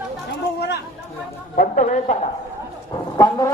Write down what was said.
पंच वेळ सांगा. 15.